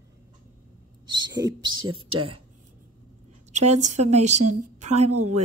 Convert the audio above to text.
Shapeshifter. Transformation, Primal.